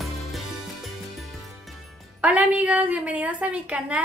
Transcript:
Hola amigos, bienvenidos a mi canal.